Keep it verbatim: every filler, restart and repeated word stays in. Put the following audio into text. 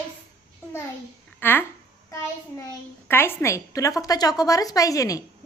नाही. आ? काहीच नाही. काहीच नाही. तुला फक्त चॉकोबारच पाहिजे नाही.